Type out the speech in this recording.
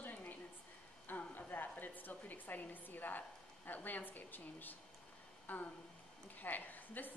Doing maintenance of that, but it's still pretty exciting to see that landscape change. Okay, this